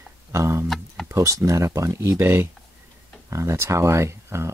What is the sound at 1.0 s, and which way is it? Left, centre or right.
Speech, right.